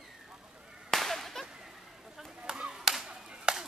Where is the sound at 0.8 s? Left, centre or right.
Centre.